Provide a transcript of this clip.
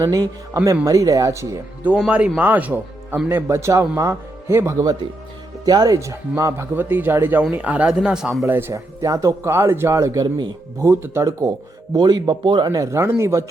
જનની, અમે મરી રહ્યા છીએ, તું અમારી માં છો, અમને બચાવ માં, હે ભગવતી. ત્યારે જ માં ભગવતી જાડેજાઓની આરાધના સાંભળે છે. ત્યાં તો કાળજાળ ગરમી, ભૂત તડકો, બોળી બપોર અને રણની વચ્ચે.